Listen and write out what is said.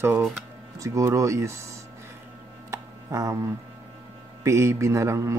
So, siguro is PAB na lang.